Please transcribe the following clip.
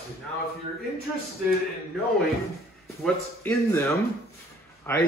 Now, if you're interested in knowing what's in them, I